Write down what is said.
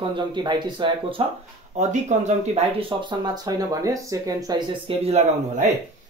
Conjunctivitis रहेको छ। यदि कन्जङ्टिभाइटिस अप्सनमा छैन भने सेकेन्ड चोइस स्केबिज लगाउनु होला है।